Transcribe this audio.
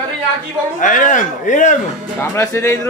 A jdem, jdem. Tamhle si dej.